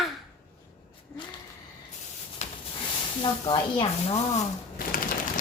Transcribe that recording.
แล้วก็อีหยังเนาะ